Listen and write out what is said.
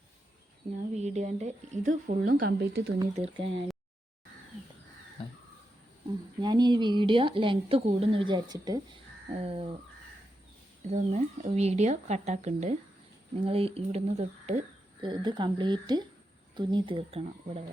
ഞാൻ വീഡിയോന്റെ ഇത് ഫുള്ളും കംപ്ലീറ്റ് തുന്നി തീർക്കാൻ ഞാൻ ഈ വീഡിയോ ലെങ്ത്ത് കൂടുമെന്ന് വിചാരിച്ചിട്ട് ഇതൊന്ന് വീഡിയോ കട്ടാക്കുന്നുണ്ട്. നിങ്ങൾ ഇവിടുന്ന് തൊട്ട് ഇത് കംപ്ലീറ്റ് തുന്നി തീർക്കണം ഇവിടെ വരെ.